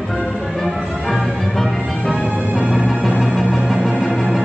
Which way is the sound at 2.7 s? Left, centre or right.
Centre.